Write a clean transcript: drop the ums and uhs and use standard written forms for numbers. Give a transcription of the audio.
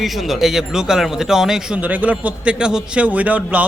সুন্দর। এই যে ব্লু কালারের মধ্যে এটা অনেক সুন্দর। এগুলোর প্রত্যেকটা হচ্ছে উইদাউট ব্লাউজ।